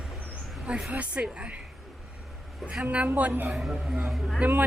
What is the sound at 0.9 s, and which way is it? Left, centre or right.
Speech, right.